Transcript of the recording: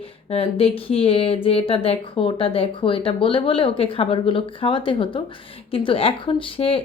দেখিয়ে যে এটা দেখো ওটা দেখো, এটা বলে বলে ওকে খাবারগুলো খাওয়াতে হতো। কিন্তু এখন সে